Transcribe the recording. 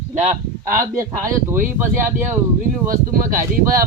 એટલે આ બે થાળીઓ ધોઈ, પછી આ બે વસ્તુમાં કાઢી, પછી.